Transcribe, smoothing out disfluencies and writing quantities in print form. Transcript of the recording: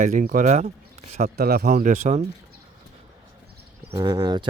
Piling করা, সাততলা foundation.